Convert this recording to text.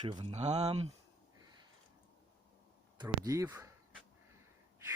Нам трудів.